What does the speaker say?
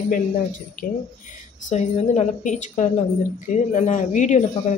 Bend தான் வச்சுருக்கேன். So இது வந்து நல்லா பீச் கலரில் வந்திருக்கு. நல்லா வீடியோவில் பார்க்குற.